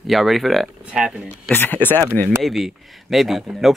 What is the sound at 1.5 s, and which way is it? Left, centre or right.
Speech, left.